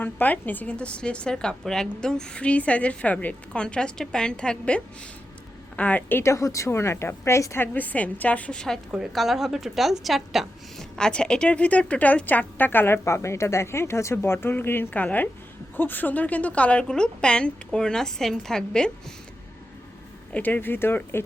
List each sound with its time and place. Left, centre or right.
0.0 s a woman's voice: left
6.3 s a woman's voice: left
7.7 s a woman's voice: left
8.9 s a woman's voice: centre
10.9 s a woman's voice: centre
20.3 s a woman's voice: left